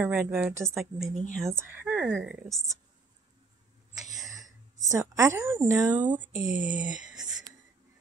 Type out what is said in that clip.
Red bow just like Minnie has hers. So I don't know if